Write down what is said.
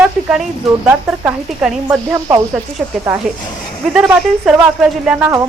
ठिकाणी जोरदार तर काही ठिकाणी मध्यम पावसाची शक्यता आहे. विदर्भातील सर्व 11 जिल्ह्यांना हवामान.